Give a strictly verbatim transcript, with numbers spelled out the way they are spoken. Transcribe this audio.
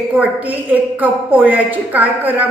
एक वाटी एक कप पोह्याची काय करा.